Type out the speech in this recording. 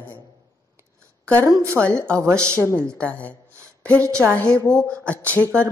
है। कर्म फल अवश्य मिलता है, फिर चाहे वो अच्छे कर्म।